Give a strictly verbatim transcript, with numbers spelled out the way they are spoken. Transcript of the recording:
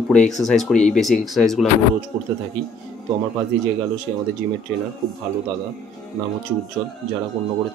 উপরে এক্সারসাইজ করি, এই বেসিক এক্সারসাইজগুলো আমি রোজ করতে থাকি। তো আমার পাশ দিয়ে যে গেল সে আমাদের জিমের ট্রেনার, খুব ভালো দাদা, নাম হচ্ছে উজ্জ্বল। যারা কোন্নগরে।